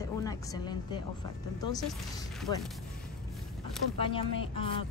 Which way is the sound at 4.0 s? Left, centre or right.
Centre.